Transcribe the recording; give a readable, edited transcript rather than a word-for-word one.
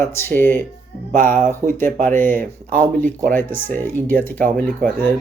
করাচ্ছে, বা হইতে পারে আওয়ামী লীগ করাইতেছে, ইন্ডিয়া থেকে আওয়ামী লীগ করাইতেছে।